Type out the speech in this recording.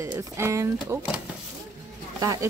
And oh, that is.